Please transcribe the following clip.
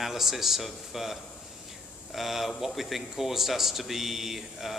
Analysis of what we think caused us to be